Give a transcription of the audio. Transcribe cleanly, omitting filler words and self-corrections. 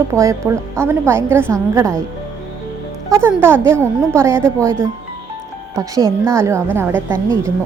പോയപ്പോൾ അവന് ഭയങ്കര സങ്കടമായി. അതെന്താ അദ്ദേഹം ഒന്നും പറയാതെ പോയത്? പക്ഷെ എന്നാലും അവൻ അവിടെ തന്നെ ഇരുന്നു.